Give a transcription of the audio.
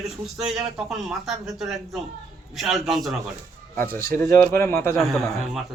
সুস্থ হয়ে যাবে তখন মাথার ভেতরে একদম বিশাল যন্ত্রণা করে। আচ্ছা, সেরে যাওয়ার পরে মাথা যন্ত্রণা হয়। হ্যাঁ, মাথা।